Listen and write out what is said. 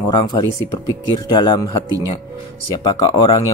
Orang Farisi berpikir dalam hatinya, siapakah orang yang